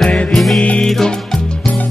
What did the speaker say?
Redimido.